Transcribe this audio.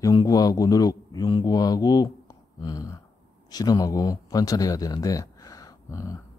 연구하고 노력, 연구하고 실험하고 관찰해야 되는데.